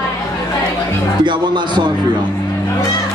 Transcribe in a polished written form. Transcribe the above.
We got one last song for y'all.